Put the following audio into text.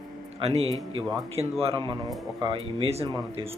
అని ఈ వాక్యం ద్వారా మనం ఒక ఇమేజ్ని మనం తీసుకు.